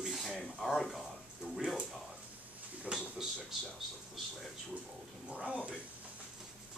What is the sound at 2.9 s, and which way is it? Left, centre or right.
Speech, centre.